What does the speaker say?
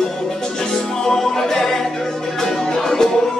Don't you just wanna dance? Oh.